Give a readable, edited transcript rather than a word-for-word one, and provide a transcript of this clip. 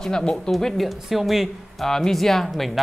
Chính là bộ tu vít điện Xiaomi Mijia mình đang.